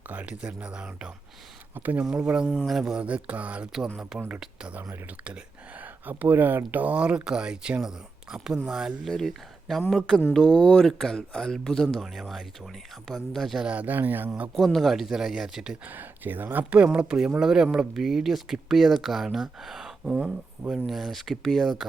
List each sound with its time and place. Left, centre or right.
0.1 s speech: right
1.7 s speech: right
2.1 s speech: right
3.0 s speech: right
4.1 s speech: centre
5.8 s speech: right; by 9.0 s centre
9.0 s speech: centre
10.3 s speech: centre
12.0 s speech: centre
13.7 s speech: right
14.6 s speech: centre
15.9 s speech: right
16.6 s speech: right; by 21.8 s centre